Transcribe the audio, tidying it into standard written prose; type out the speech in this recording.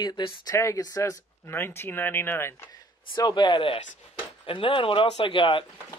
This tag, it says $19.99. So badass. And then what else I got?